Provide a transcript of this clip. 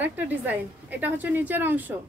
একটা ডিজাইন, এটা হচ্ছে নিচের অংশ।